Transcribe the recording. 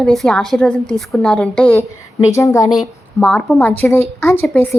వేసి ఆశీర్వాదం తీసుకున్నారంటే నిజంగానే మార్పు మంచిదే అని చెప్పేసి.